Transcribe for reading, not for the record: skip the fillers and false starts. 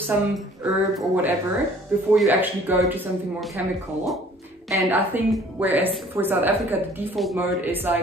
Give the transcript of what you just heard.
Some herb or whatever before you actually go to something more chemical. And I think whereas for South Africa, the default mode is like,